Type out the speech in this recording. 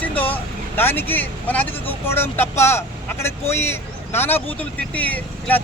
వచ్చిందో దానికి మన అధిక పోవడం తప్ప అక్కడికి పోయి నానా బూతులు తిట్టి ఇలా.